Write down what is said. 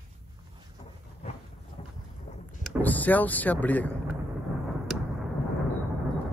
Os céus se abriram.